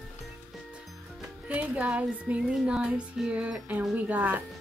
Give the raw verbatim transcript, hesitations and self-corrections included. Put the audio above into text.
Hey guys, Maylee Knives here, and we got